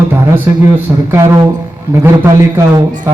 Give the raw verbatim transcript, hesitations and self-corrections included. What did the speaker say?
ધારાસભ્યો, સરકારો, નગરપાલિકાઓ.